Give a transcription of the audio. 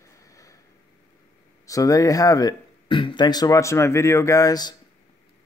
So there you have it. Thanks for watching my video, guys.